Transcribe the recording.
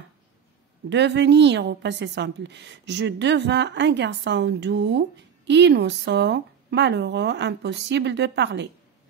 Devenir au passé simple. Je devins un garçon doux, innocent, malheureux, impossible de parler.